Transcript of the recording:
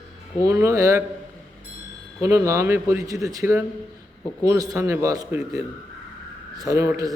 কোন নামে পরিচিত ছিলেন ও কোন স্থানে বাস করিতেন? সার্বভৌম ভট্টাচার্য।